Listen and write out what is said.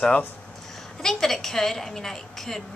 South? I think that it could. I mean, I could.